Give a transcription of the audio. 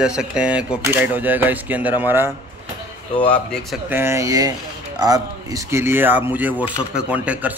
सकते हैं, कॉपीराइट हो जाएगा इसके अंदर हमारा। तो आप देख सकते हैं ये, आप इसके लिए आप मुझे व्हाट्सएप पे कांटेक्ट कर।